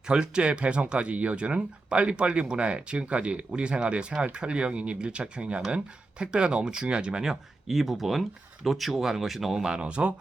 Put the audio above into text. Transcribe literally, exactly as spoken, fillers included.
결제 배송까지 이어지는 빨리빨리 문화에 지금까지 우리 생활의 생활 편리형이니 밀착형이냐는 택배가 너무 중요하지만요. 이 부분 놓치고 가는 것이 너무 많아서.